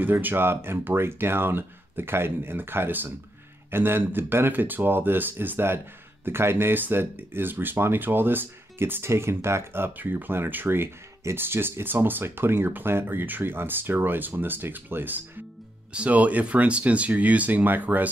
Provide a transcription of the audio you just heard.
Their job and break down the chitin and the chitosan. And then the benefit to all this is that the chitinase that is responding to all this gets taken back up through your plant or tree. It's almost like putting your plant or your tree on steroids when this takes place. So if, for instance, you're using mycorrhiza